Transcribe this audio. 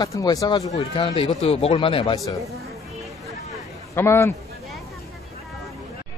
같은 거에 싸가지고 이렇게 하는데 이것도 먹을만해요. 맛있어요. 가만.